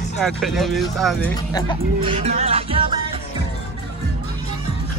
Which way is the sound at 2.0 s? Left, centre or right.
Centre.